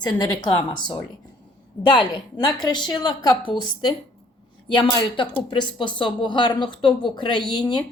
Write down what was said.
Це не реклама солі. Далі накришила капусти. Я маю таку приспособу гарну, хто в Україні.